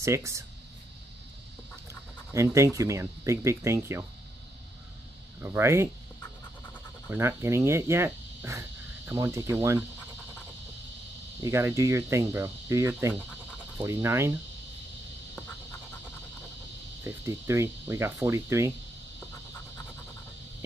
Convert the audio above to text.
6. And thank you, man. Big, big thank you. All right. We're not getting it yet. Come on, ticket one. You got to do your thing, bro. Do your thing. 49. 53. We got 43.